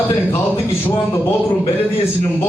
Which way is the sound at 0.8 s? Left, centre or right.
Left.